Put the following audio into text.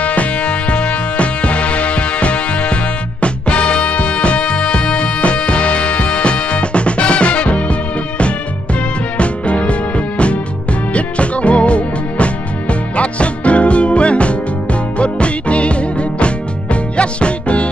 It took a whole lots of doing, but we did it. Yes, we did.